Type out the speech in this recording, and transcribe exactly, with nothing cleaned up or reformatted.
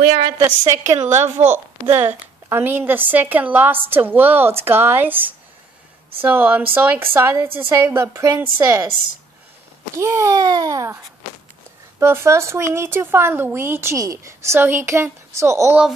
We are at the second level, the, I mean the second last world, guys. So I'm so excited to save the princess. Yeah. But first we need to find Luigi so he can, so all of